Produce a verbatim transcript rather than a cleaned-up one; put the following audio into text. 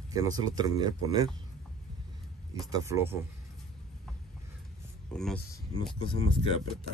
Que no se lo terminé de poner. Y está flojo. No es, no es cosa más que apretar.